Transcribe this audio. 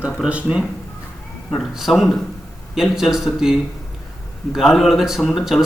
ಪ್ರಶ್ನೆ ನೋಡ್ರಿ, ಸೌಂಡ್ ಎಲ್ಲಿ ಚಲಿಸ್ತತಿ? ಗಾಳಿ ಒಳಗೆ ಸೌಂಡ್.